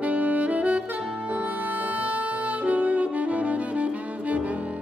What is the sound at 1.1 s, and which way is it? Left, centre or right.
Music, right.